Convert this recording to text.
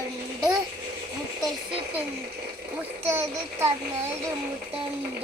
ഉണ്ട്. മുത്തശ്ശി മുത്തശ്ശി തന്നത് മുട്ടുണ്ട്.